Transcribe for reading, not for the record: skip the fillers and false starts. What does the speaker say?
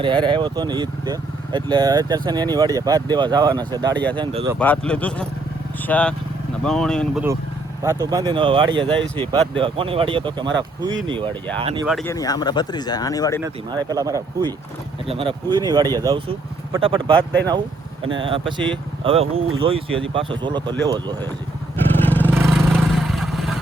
હારે આવ્યો હતો ને એ જ તે. એટલે અત્યારે છે ને એની વાડીએ ભાત દેવા જવાના છે. દાડિયા છે ને, તો જો ભાત લીધું છે, શાક ને બવણી ને બધું ભાતું બાંધીને હવે વાડીએ જાય છે ભાત દેવા. કોની વાડીએ? તો કે મારા ફૂઈની વાડીએ. આની વાડીએ નહીં, આ મારા ભત્રીજા, આની વાડી નથી. મારે પેલા મારા ફૂઈ, એટલે મારા ફૂઈની વાડીએ જાઉં છું. ફટાફટ ભાત દઈને આવું અને પછી હવે હું જોઈશ હજી પાછો ઝોલો તો લેવો જોઈએ હજી.